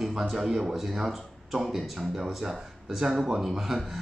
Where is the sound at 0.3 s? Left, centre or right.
Centre.